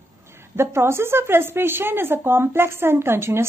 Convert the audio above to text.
The process of respiration is a complex and continuous